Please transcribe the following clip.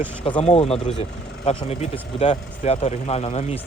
Кришечка замовлена, друзі. Так що не бійтесь, буде стояти оригінальна на місці.